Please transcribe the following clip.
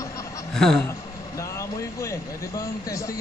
Naamoy ko eh. Pwede bang testing?